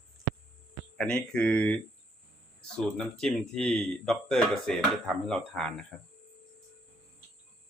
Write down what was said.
อันนี้คือ สูตรน้ำจิ้มที่ด็อกเตอร์เกษมจะทำให้เราทานนะครับ